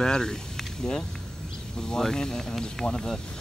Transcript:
Battery. Yeah? With one hand and then just one of the.